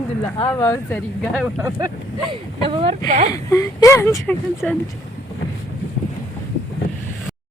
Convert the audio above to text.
ಆ ಸರಿ ನಮ್ಮ ಬರ್ಪ. ಅಂಚ ಅಂಚ.